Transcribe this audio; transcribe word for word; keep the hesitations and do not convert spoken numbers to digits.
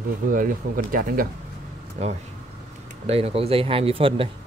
Vừa vừa được, không cần chặt cũng được. Rồi, đây nó có dây hai mươi phân đây.